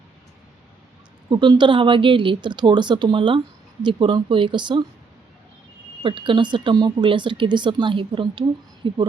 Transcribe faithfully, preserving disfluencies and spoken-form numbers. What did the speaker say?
कुठून तर हवा गेली तर थोडंसं तुम्हाला ती पुरणपोळी कसं पटकन असं टम्म फुगल्यासारखी दिसत नाही, परंतु ही पुरण.